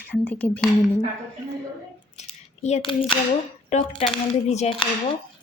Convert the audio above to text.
এখান থেকে ভেঙে নিই। ইয়াতে ভিজাবো, টকটার মধ্যে ভিজায় ফেলবো।